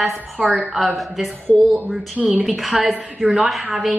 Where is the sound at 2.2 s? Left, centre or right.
Right.